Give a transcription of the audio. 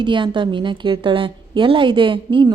ಇದೆಯಾ ಅಂತ ಮೀನಾ ಕೇಳ್ತಾಳೆ. ಎಲ್ಲ ಇದೆ, ನೀನು.